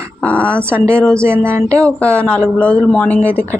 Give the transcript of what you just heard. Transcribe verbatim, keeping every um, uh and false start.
Sunday రోజు ఏంటంటే ఒక నాలుగు బ్లౌజులు మార్నింగ్ అయితే.